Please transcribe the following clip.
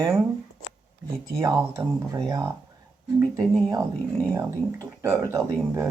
7'yi aldım buraya. Bir de neyi alayım, neyi alayım? Dur, 4 alayım böyle.